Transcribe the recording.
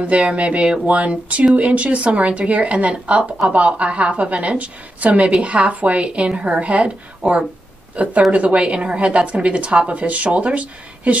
There maybe 1-2 inches somewhere in through here, and then up about a half of an inch. So maybe halfway in her head or a third of the way in her head, that's going to be the top of his shoulders. His